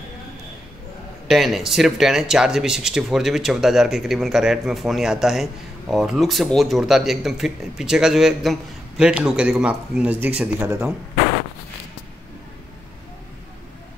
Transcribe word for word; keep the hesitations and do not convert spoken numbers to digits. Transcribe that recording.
Ten है, सिर्फ ten है, चार G B sixty four G B, चौदह हज़ार के करीबन का रेट में फ़ोन ही आता है। और लुक से बहुत जोरदार, एकदम फिट, पीछे का जो है एकदम फ्लैट लुक है। देखो मैं आपको नज़दीक से दिखा देता हूँ।